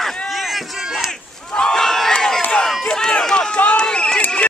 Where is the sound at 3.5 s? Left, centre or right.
Left.